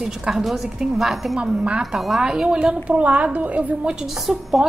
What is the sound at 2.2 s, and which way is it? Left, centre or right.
A woman's voice, centre.